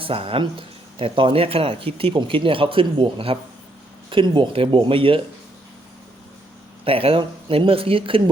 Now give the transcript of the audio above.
53 แต่ตอนนี้ขนาดคิดที่ผมคิดเนี่ยเขาขึ้นบวกนะครับ ขึ้นบวกแต่บวกไม่เยอะ แต่ก็ต้องในเมื่อขึ้น